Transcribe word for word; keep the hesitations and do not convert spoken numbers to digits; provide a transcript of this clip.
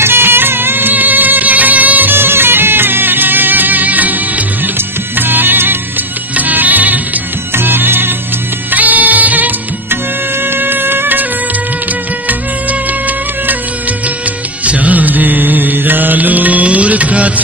চাঁদের আলোর কাছে।